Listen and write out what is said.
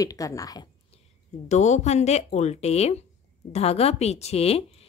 करना है। 2 फंदे उल्टे, धागा पीछे।